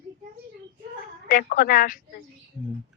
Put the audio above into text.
এক্ষণে আসছে। হুম।